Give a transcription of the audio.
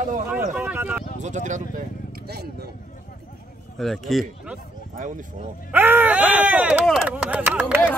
Os outros já tiraram o pé. Olha aqui. Ah, é uniforme.